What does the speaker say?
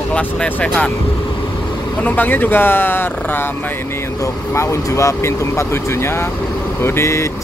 Kelas lesehan. Penumpangnya juga ramai ini untuk Maunjua pintu 47-nya. Bodi.